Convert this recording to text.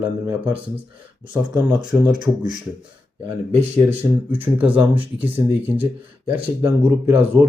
Yaparsınız. Bu safkanın aksiyonları çok güçlü. Yani 5 yarışın 3'ünü kazanmış, ikisinde ikinci. Gerçekten grup biraz zor.